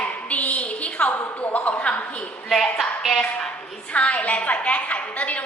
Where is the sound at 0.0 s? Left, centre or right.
Left.